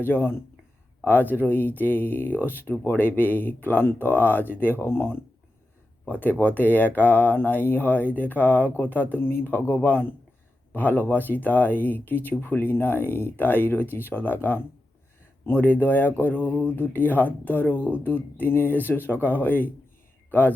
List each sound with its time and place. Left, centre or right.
0.0 s speech: left